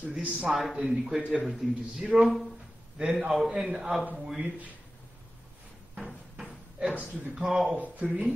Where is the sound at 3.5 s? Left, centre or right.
Centre.